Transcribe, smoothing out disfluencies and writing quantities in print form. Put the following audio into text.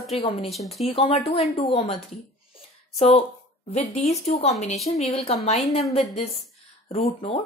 Tree combination 3, 2 and 2, 3. So with these two combinations, we will combine them with this root node.